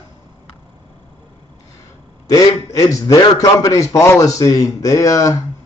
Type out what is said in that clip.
It's their company's policy. They